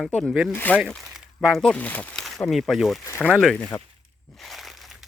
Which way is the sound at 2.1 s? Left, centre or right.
Centre.